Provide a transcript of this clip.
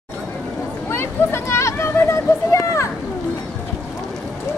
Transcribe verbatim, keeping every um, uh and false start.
Weh, ku sangat kawan aku siap.